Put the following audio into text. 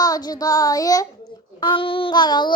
Hacı Dayı Ankaralı.